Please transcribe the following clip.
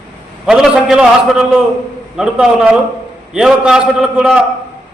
పదుల సంఖ్యలో హాస్పిటళ్ళు నడుపుతూ ఉన్నారు. ఏ ఒక్క హాస్పిటల్కి కూడా.